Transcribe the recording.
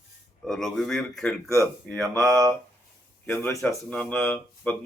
रघुवीर खेडकर यांना केंद्र शासनानं पद्म.